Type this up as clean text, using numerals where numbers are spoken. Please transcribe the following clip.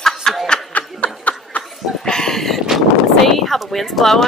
See how the wind's blowing?